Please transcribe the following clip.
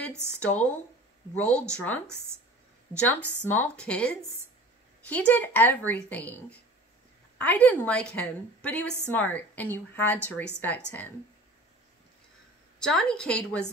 Stole, rolled drunks, jumped small kids. He did everything. I didn't like him, but he was smart and you had to respect him. Johnny Cade was